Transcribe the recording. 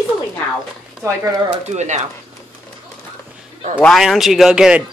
Easily now. So I better do it now. Why don't you go get a